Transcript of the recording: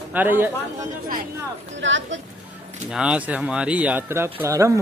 अरे ये यहाँ से हमारी यात्रा प्रारंभ।